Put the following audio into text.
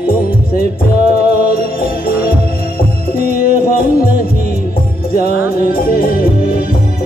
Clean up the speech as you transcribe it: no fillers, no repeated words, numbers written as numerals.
तुमसे प्यार कितना ये हम नहीं जानते।